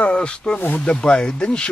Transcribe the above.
Что я могу добавить? Да ничего.